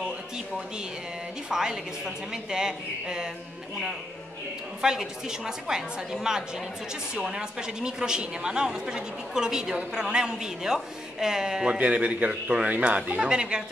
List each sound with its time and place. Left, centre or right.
1.5 s a woman's voice: centre
4.8 s a woman's voice: centre
11.8 s speech: right
12.6 s speech: right
13.2 s a woman's voice: centre